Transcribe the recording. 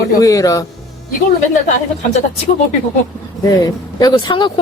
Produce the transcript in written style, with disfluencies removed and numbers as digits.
의외라. 이걸로 맨날 다 해서 감자 다 찍어버리고. 네. 야, 그 삼각콩.